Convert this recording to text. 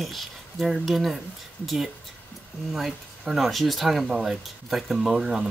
They're gonna get like, or no, she was talking about like the motor on the